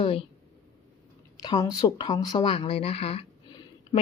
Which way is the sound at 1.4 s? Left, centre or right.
Centre.